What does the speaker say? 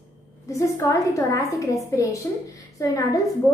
This is called the thoracic respiration. So in adults, both